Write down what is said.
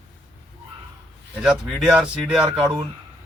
याच्यात VDR CDR काढून.